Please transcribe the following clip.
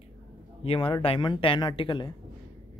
ये हमारा diamond 10 article है।